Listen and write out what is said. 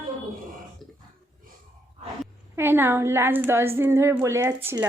এই নাও, লাস্ট 10 দিন ধরে বলে যাচ্ছিলাম।